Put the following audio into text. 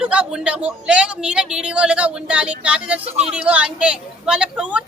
ఉండము, లేదు మీరే డీడీఓలుగా ఉండాలి, కార్యదర్శి డీడీఓ అంటే వాళ్ళ పూర్తి.